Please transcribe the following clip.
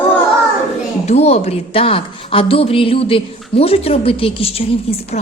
Добрі, так. А добрі люди можуть робити якісь чарівні справи?